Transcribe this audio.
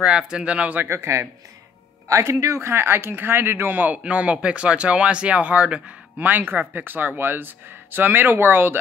And then I was like, okay, I can kind of do normal pixel art, so I want to see how hard Minecraft pixel art was. So I made a world.